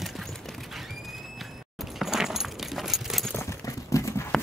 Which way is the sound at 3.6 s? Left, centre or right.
Left.